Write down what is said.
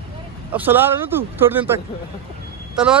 अब सलाह है ना तू थोड़े दिन तक तलवार।